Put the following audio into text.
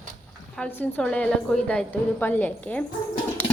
ಹಲಸಿನ ಸೊಳೆ ಎಲ್ಲ ಕೊಯ್ದಾಯಿತು. ಇದು ಪಲ್ಯಕ್ಕೆ.